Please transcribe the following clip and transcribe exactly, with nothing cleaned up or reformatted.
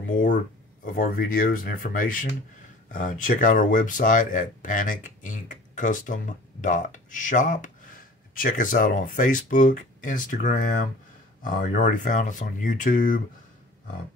More of our videos and information, uh, check out our website at panic inc custom dot shop. Check us out on Facebook, Instagram. Uh, you already found us on YouTube. Uh,